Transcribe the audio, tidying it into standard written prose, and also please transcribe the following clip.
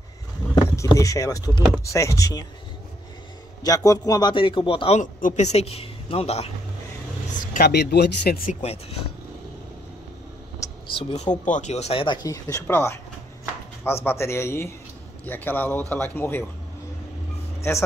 Aqui deixa elas tudo certinho. De acordo com a bateria que eu botar, eu pensei que não dá. Caber duas de 150. Subiu foi o pó aqui, eu saí daqui, deixa pra lá. As baterias aí e aquela outra lá que morreu. Essa.